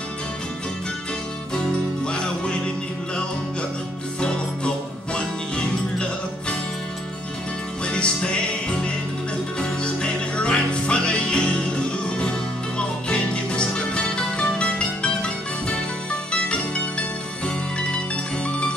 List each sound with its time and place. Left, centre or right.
1.5 s music: centre
4.2 s music: centre
7.8 s music: centre
12.7 s music: left
17.7 s music: centre